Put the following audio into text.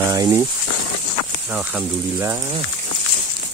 Nah, ini alhamdulillah.